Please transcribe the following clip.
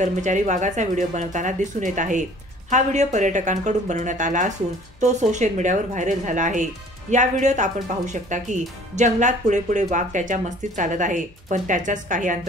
कर्मचारी वाघाचा व्हिडिओ बनवताना दिसून येत आहे. हा व्हिडिओ पर्यटकांकडून बनवण्यात आला असून तो सोशल मीडियावर व्हायरल झाला आहे. या व्हिडिओत आपण पाहू शकता की जंगलात पुढे पुढे वाघ त्याच्या मस्तीत चालत आहे, पण त्याच्याच काही अंतर.